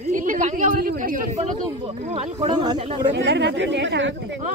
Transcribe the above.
ಇಲ್ಲಿ ಗಂಗೆ ಅಲ್ಲಿ ಕೊಡೋಣ. ಲೇಟ್ ಆಗುತ್ತೆ.